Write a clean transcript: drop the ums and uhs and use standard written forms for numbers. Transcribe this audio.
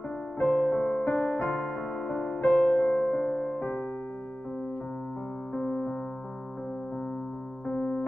(no speech)